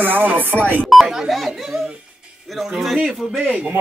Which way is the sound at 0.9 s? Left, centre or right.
Centre.